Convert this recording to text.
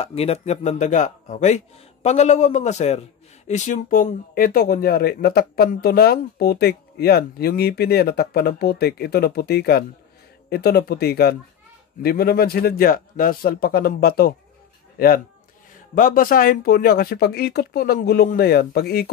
Nginatngat ng daga. Okay? Pangalawa mga sir, is yung pong, ito kunyari, natakpan to ng putik. Yan, yung ngipin niya natakpan ng putik. Ito naputikan. Ito naputikan. Hindi mo naman sinadya, nasalpakan ng bato. Yan. Babasahin po niya kasi pag ikot po ng gulong na yan, pag ikot